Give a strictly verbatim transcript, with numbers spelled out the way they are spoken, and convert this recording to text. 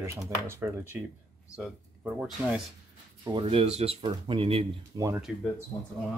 Or something. It was fairly cheap. So, but it works nice for what it is, just for when you need one or two bits once in a while.